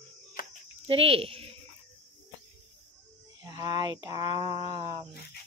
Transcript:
Dali. Hi, Tom.